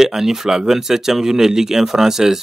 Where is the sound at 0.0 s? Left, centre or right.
Centre.